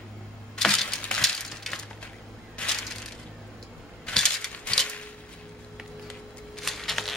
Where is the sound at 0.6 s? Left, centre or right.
Centre.